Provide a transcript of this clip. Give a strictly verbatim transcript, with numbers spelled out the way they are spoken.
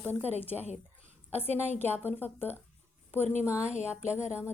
पण करायचे आहेत. असे नाही की आपण फक्त पौर्णिमा आहे आपल्या घरामध्ये.